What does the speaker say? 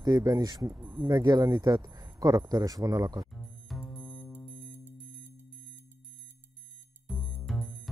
Is megjelenített karakteres vonalakat.